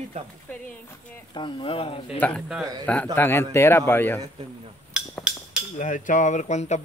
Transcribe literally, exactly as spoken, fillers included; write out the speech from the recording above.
Tan nuevas. Tan, tan, tan enteras, va, viejo. Las echaba a ver cuántas.